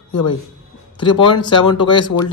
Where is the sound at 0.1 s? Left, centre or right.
Left.